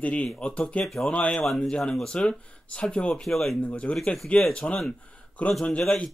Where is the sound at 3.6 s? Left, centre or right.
Left.